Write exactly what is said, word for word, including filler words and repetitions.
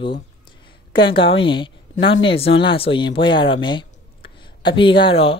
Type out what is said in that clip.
ဘူး။ကံကောင်းရင်နောက်နှစ်ဇွန်လဆိုရင်ဘွဲ့ရတော့မယ်။အဖေကတော့။